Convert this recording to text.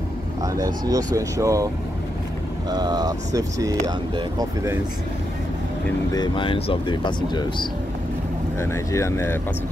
And so just to ensure safety and confidence in the minds of the passengers, Nigerian passengers.